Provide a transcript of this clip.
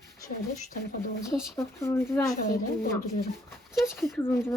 Şöyle şu tarafa doğru. Keşke turuncu Şöyle verseydim ya. dolduruyorum. Keşke turuncu.